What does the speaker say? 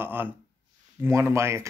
On one of my